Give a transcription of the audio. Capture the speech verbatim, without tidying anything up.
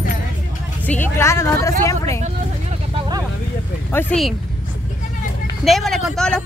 Sí, claro, nosotros siempre. Hoy sí. Démosle con todos los